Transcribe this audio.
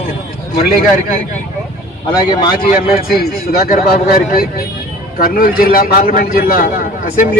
మురళీ గారికి, అలాగే మాజీ ఎమ్మెల్సీ సుధాకర్ బాబు గారికి, కర్నూలు జిల్లా పార్లమెంట్ జిల్లా అసెంబ్లీ.